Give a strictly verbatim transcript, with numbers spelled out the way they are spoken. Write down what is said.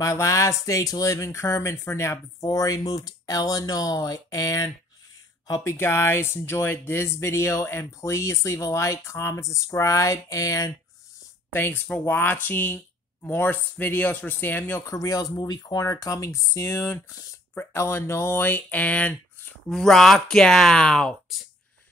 My last day to live in Kerman for now before I move to Illinois. And hope you guys enjoyed this video, and please leave a like, comment, subscribe, and thanks for watching. More videos for Samuel Carrillo's Movie Corner coming soon for Illinois, and rock out.